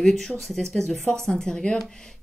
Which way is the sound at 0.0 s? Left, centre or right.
Centre.